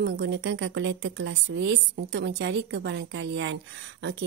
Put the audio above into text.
Menggunakan kalkulator Classwiz untuk mencari kebarangkalian. Okey,